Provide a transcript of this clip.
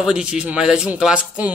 Favoritismo, mas é de um clássico com